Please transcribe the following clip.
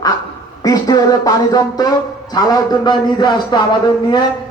বৃষ্টি হলে পানি জমতো, সালাউদ্দিন ভাই নিজে আসতো আমাদের নিয়ে।